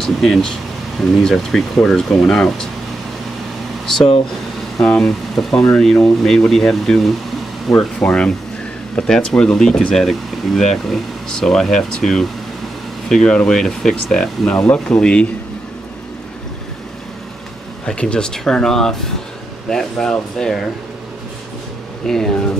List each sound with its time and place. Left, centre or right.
0.0 s speech: centre
3.8 s speech: centre
17.8 s speech: centre
22.0 s speech: centre